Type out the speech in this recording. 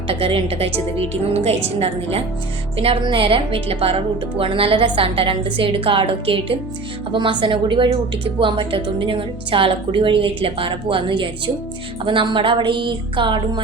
മുട്ടക്കറി ഉണ്ട് കഴിച്ചത്. വീട്ടിൽ നിന്നൊന്നും കഴിച്ചിട്ടുണ്ടായിരുന്നില്ല. പിന്നെ അവിടെ നിന്ന് നേരെ വെറ്റിലപ്പാറ റൂട്ട് പോവാണ്. നല്ല രസമാണ് കേട്ടോ, രണ്ട് സൈഡ് കാടൊക്കെ ആയിട്ട്. അപ്പോൾ മസനഗുഡി വഴി ഊട്ടിക്ക് പോകാൻ പറ്റാത്തതുകൊണ്ട് ഞങ്ങൾ ചാലക്കുടി വഴി വെറ്റിലപ്പാറ പോകാമെന്ന് വിചാരിച്ചു. അപ്പോൾ നമ്മുടെ അവിടെ ഈ കാടും